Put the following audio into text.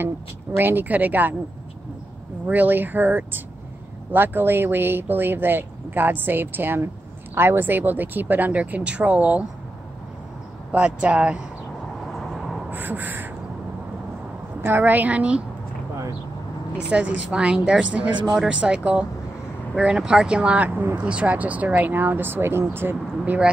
And Randy could have gotten really hurt. Luckily, we believe that God saved him. I was able to keep it under control. But, all right, honey? Fine. He says he's fine. There's his motorcycle. We're in a parking lot in East Rochester right now, just waiting to be rescued.